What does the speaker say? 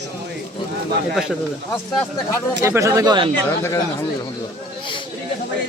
এই পাশে তো, এই পাশে তো করেন।